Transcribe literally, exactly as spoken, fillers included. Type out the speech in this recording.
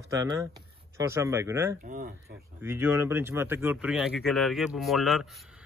Haftani chorshanba kuni. Ha, chorshanba. Videoni birinchi marta ko'rib turgan aka ukalarga bu mollar.